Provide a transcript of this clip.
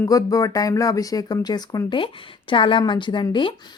లింగోద్భవ టైంలో అభిషేకం చేసుకుంటే చాలా మంచిదండి.